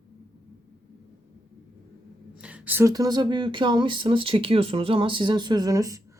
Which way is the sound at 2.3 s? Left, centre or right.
Centre.